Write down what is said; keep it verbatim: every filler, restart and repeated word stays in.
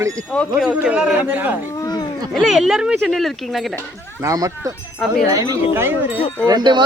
Okay okay okay. இல்ல, எல்லாருமே சென்னையில இருக்கீங்களா கிட்ட? நான் மட்டும். அப்படியா? ரெண்டு.